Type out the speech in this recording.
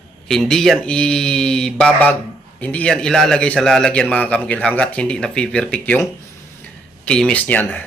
Hindi yan ibabag, hindi yan ilalagay sa lalagyan mga kamukil hanggat hindi na perfect yung kimis niyan.